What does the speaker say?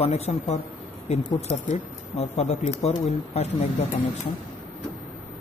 Connection for input circuit or for the clipper, we'll first make the connection.